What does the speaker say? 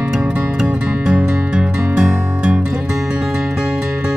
(no speech)